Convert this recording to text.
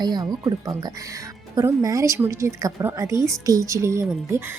கொடுப்பாங்க. அப்புறம் மேரேஜ் முடிஞ்சதுக்கப்புறம் அதே ஸ்டேஜ்லேயே வந்து.